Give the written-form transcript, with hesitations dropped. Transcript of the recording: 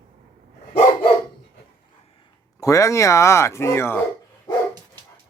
고양이야, 주니어.